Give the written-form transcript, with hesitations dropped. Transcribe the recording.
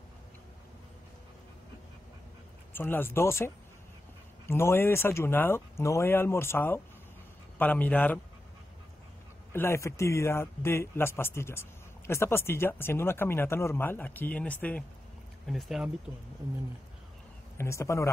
Son las 12. No he desayunado, no he almorzado para mirar la efectividad de las pastillas. Esta pastilla, haciendo una caminata normal aquí en este ámbito, en este panorama.